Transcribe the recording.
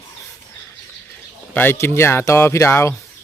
ไปกินหญ้าต่อพี่ดาว